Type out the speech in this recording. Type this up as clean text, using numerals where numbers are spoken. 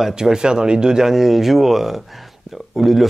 Tu vas le faire dans les 2 derniers jours au lieu de le